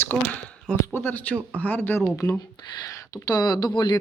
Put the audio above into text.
Господарчу гардеробну. Тобто доволі.